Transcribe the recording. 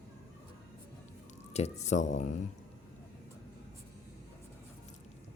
72